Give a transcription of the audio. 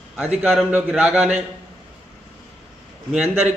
అధికారంలోకి రాగానే మీ అందరి.